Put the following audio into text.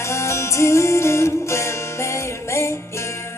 사람들은 왜 매일매일.